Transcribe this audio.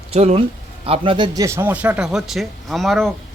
চলুন, আপনাদের যে সমস্যাটা হচ্ছে আমারও।